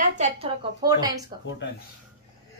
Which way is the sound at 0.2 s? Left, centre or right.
Right.